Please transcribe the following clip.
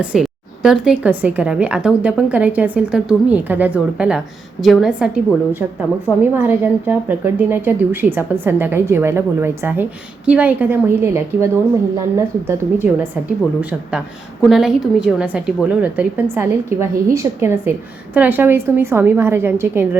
असेल तर ते कसे करावे? आता उद्यापन करायचे असेल तर तुम्ही एखाद्या जोडप्याला जेवणासाठी बोलवू शकता. मग स्वामी महाराजांच्या प्रकट दिनाच्या दिवशीच आपण संध्याकाळी जेवायला बोलवायचं आहे किंवा एखाद्या महिलेला किंवा दोन महिलांना सुद्धा तुम्ही जेवणासाठी बोलवू शकता. कुणालाही तुम्ही जेवणासाठी बोलवलं तरी पण चालेल किंवा हेही शक्य नसेल तर अशा वेळेस तुम्ही स्वामी महाराजांचे केंद्र.